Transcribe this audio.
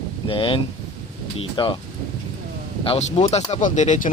Then, dito. Tapos butas na po, diretso.